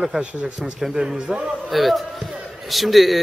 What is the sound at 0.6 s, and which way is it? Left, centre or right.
Speech, centre.